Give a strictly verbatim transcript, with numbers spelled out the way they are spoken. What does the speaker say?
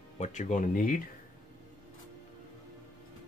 What you're gonna need.